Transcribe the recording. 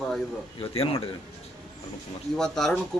ಇದು. ಇವತ್ತು ಏನು ಮಾಡಿದ್ರಿ ಅರುಣ್ ಕುಮಾರ್? ಇವತ್ತು ಅರುಣ್.